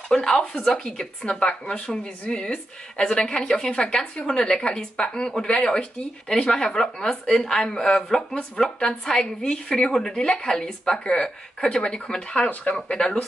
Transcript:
Und auch für Socki gibt's eine Backmischung, wie süß. Also dann kann ich auf jeden Fall ganz viel Hundeleckerlis backen und werde euch die, denn ich mache ja Vlogmas, in einem Vlogmas-Vlog dann zeigen, wie ich für die Hunde die Leckerlis backe. Könnt ihr mal in die Kommentare schreiben, ob ihr da Lust